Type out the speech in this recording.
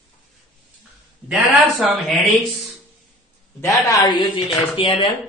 There are some headings that are used in HTML.